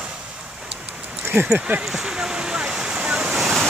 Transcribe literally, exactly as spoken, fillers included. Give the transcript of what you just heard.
How does she know where you are? She smells.